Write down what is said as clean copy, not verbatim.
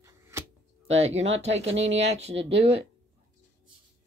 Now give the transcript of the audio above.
But you're not taking any action to do it.